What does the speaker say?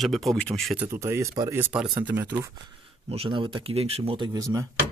Żeby pobić tą świecę tutaj, jest parę centymetrów. Może nawet taki większy młotek wezmę.